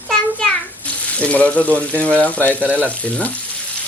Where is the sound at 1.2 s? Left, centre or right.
Centre.